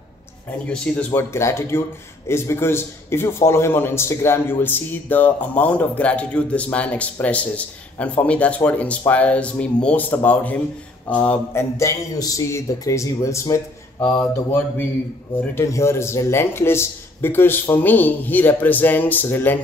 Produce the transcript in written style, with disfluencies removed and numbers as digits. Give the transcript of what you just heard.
And you see this word gratitude is because if you follow him on Instagram, you will see the amount of gratitude this man expresses. And for me, that's what inspires me most about him. And then you see the crazy Will Smith. The word we written here is relentless, because for me, he represents relentless.